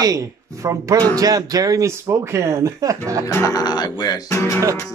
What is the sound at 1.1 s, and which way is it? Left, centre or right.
Speech, right.